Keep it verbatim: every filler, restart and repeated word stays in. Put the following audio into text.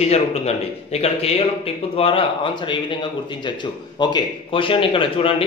ఉంటుందండి. ఇక్కడ కేవలం టిప్ ద్వారా ఆన్సర్ ఏ విధంగా గుర్తించవచ్చు. ఓకే, క్వశ్చన్ ఇక్కడ చూడండి.